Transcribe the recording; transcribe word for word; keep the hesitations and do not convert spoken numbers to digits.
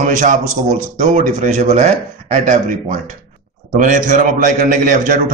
हमेशा आप उसको बोल सकते हो वो डिफरेंशिएबल है at every point. तो मैंने थ्योरम अप्लाई करने के लिए एफ जेड।